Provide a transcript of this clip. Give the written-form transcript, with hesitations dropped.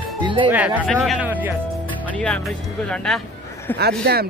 हिल्दै भइरहेको छ। अनि यो हाम्रो स्कुलको झन्डा। आज चाहिँ।